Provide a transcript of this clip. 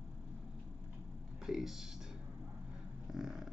Paste.